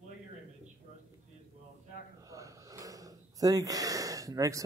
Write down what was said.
Your image for us to see as well. Sacrifice, service. I think next.